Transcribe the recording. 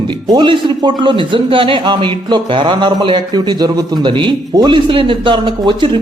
Police report లో నిజంగానే ఆమె ఇంట్లో పారానార్మల్ యాక్టివిటీ జరుగుతుందని పోలీసులే నిర్ధారణకు వచ్చి.